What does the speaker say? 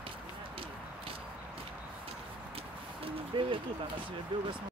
Bil je tudi, a nas je bil ga smo.